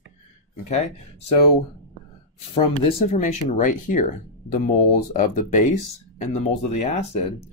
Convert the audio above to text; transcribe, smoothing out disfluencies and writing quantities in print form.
Okay, so from this information right here, the moles of the base and the moles of the acid,